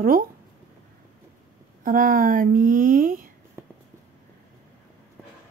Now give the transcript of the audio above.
رامي.